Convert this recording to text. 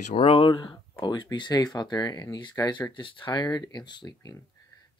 World, always be safe out there. And these guys are just tired and sleeping.